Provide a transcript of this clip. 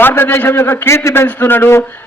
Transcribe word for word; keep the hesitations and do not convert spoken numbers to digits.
భారతదేశం యొక్క కీర్తి పెంచుతున్నాడు.